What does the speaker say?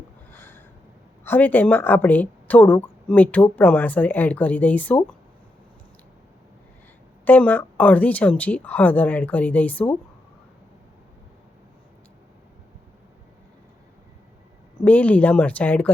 હવે તેમાં આપણે થોડુંક મીઠું પ્રમાણસર એડ કરી દઈશું. તેમાં અડધી ચમચી હળદર એડ કરી દઈશું. 2 લીલા મરચાં એડ.